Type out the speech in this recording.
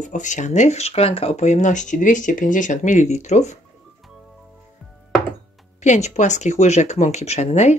Owsianych, szklanka o pojemności 250 ml, 5 płaskich łyżek mąki pszennej.